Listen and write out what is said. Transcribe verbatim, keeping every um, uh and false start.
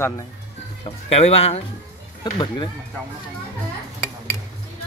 Này. Kẻ bê ba đấy, rất bẩn cái đấy.